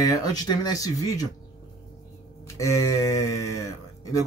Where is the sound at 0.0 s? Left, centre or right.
Centre.